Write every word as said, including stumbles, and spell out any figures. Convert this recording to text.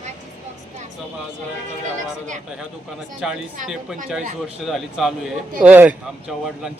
आमचा बाजारचा व्यवहार आता ह्या दुकानात चाळीस ते पंचेचाळीस वर्ष झाली चालू आहे. होय. आमच्या वडिलांच्या.